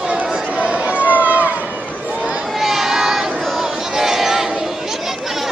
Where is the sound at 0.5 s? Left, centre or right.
Right.